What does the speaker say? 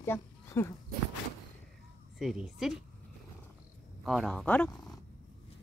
ちゃん。スリスリ。ゴロゴロ。